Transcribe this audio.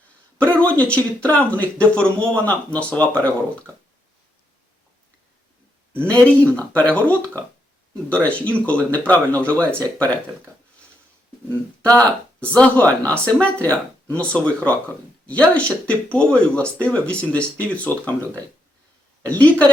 Природньо чи від травм в них деформована носова перегородка. Нерівна перегородка, до речі, інколи неправильно вживається як перетинка, та загальна асиметрія носових раковин явище типове і властиве 80% людей. Лікаря.